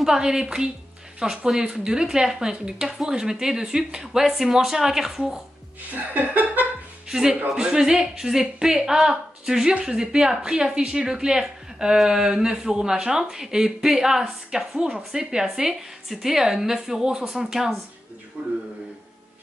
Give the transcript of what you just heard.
Comparer les prix. Genre je prenais les trucs de Leclerc, je prenais les trucs de Carrefour et je mettais dessus, ouais, c'est moins cher à Carrefour. Je faisais PA, je te jure, je faisais PA prix affiché Leclerc 9 € machin, et PA Carrefour, genre C, PAC, c'était 9,75 €. Et du coup, le.